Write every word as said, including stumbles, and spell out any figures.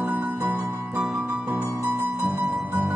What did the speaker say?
(no speech)